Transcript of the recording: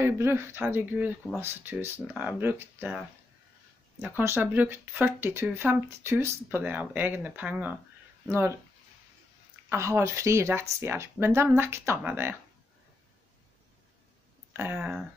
Jo brukt, herregud, hvor masse tusen. Jeg har brukt, ja, kanskje jeg har brukt 40 000, 50 000 på det av egne penger når jeg har fri rettshjelp. Men de nekta meg det.